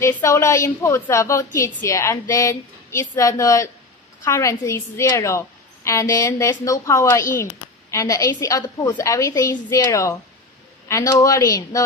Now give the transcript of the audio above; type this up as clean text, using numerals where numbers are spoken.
The solar inputs voltage, and then it's the current is zero, and then there's no power in, and the AC output, everything is zero, and no volume, no.